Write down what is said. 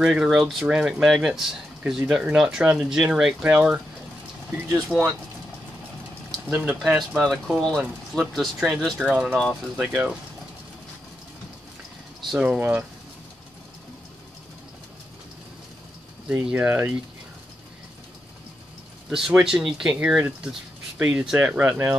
Regular old ceramic magnets, because you're not trying to generate power. You just want them to pass by the coil and flip this transistor on and off as they go. So the switching, you can't hear it at the speed it's at right now.